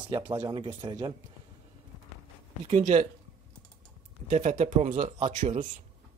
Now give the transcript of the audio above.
Yapılacağını göstereceğim. İlk önce DFT Pro'muzu açıyoruz.